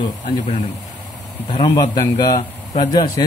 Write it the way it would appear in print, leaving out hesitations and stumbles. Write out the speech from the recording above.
అని చెప్పాడు. ధర్మబద్ధంగా ప్రజా.